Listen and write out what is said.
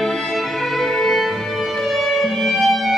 (no speech)